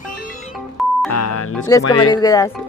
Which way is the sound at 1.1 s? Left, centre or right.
Left.